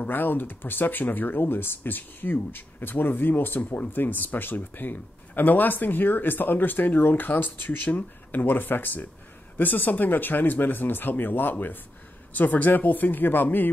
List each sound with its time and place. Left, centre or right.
0.0 s speech: left